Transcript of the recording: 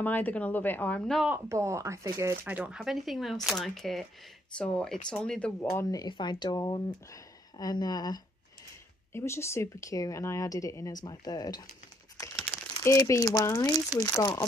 I'm either going to love it or I'm not, but I figured I don't have anything else like it, so it's only the one if I don't. And it was just super cute, and I added it in as my third. AB wise, we've got